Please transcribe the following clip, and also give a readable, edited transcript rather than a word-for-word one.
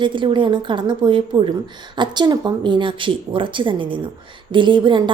ത്തിലൂടെയാണ് കടന്നുപോയപ്പോഴും അച്ഛനൊപ്പം മീനാക്ഷി ഉറച്ചു തന്നെ നിന്നു. ദിലീപ്.